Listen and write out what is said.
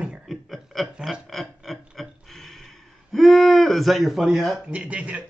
Here. Faster. Is that your funny hat?